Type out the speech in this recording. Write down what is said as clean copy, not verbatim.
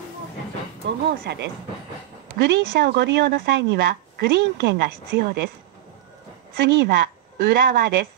5号車です。グリーン車をご利用の際にはグリーン券が必要です。次は浦和です。